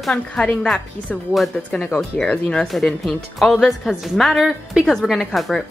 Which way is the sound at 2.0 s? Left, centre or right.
Centre.